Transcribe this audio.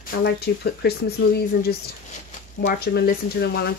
I like to put Christmas movies and just watch them and listen to them while I'm